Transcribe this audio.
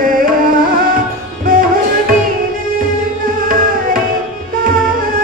(no speech)